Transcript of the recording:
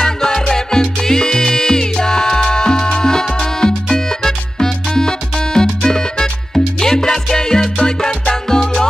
Arrepentida. Mientras que yo estoy cantando.